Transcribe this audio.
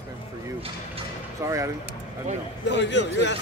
For you. Sorry, I didn't know. No, you.